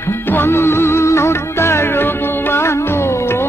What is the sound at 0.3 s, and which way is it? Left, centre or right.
Music, left.